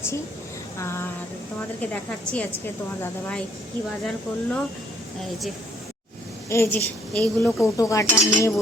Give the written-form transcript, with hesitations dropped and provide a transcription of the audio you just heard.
আর তোমাদেরকে দেখাচ্ছি আজকে তোমার দাদাভাই কী কী বাজার করলো। এই যে এইগুলো কৌটো কাটা নিয়ে।